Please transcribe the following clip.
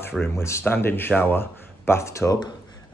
Bathroom with standing shower, bathtub.